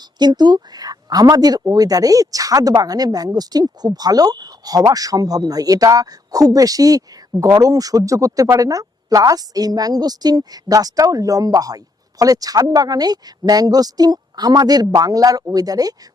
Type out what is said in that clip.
কিন্তু আমাদের ওয়েদারে ছাদ বাগানে ম্যাঙ্গোস্টিন খুব ভালো হওয়া সম্ভব নয়। এটা খুব বেশি গরম সহ্য করতে পারে না, প্লাস এই ম্যাঙ্গোস্টিন গাছটাও লম্বা হয়, ফলে ছাদ বাগানে ম্যাঙ্গোস্টিন আমাদের বাংলার ওয়েদারে